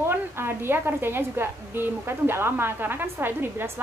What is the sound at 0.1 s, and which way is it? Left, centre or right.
A woman's voice, right.